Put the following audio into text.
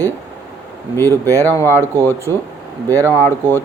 మీరు బేరం ఆడుకోవచ్చు.